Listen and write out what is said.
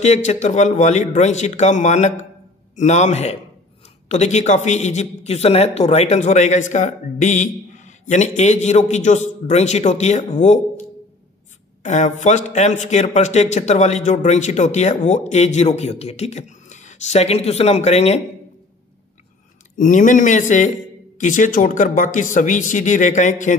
एक क्षेत्रफल वाली ड्राइंग शीट का मानक नाम है। तो देखिए काफी इजी क्वेश्चन है, तो राइट आंसर रहेगा इसका डी, यानी A0 की जो ड्राइंग शीट होती है वो first M square पृष्ठीय क्षेत्र वाली जो ड्राइंग शीट होती है वो A0 की होती है। ठीक है, सेकंड क्वेश्चन हम करेंगे, निम्न में से किसे छोड़कर बाकी सभी सीधी रेखाएं।